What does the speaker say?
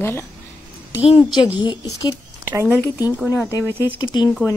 तीन जगह, इसके ट्रायंगल के तीन कोने होते हैं, वैसे इसके तीन कोने।